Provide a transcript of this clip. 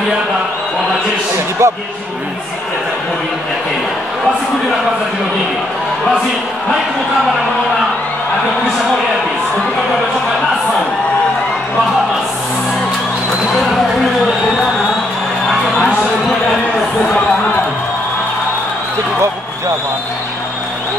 Riadha wa majeshi Ni babu. Yetu ulinzi ya Jamhuri ya Kenya. Basi kundi la kwanza ndilo hili. Basi Mike Mukamba namuona akiwakilisha Moi Airways. Kumbuka pia ametoka Nassau, Bahamas. Akiwakilisha Moi Airways. Cheki babu kujaa man.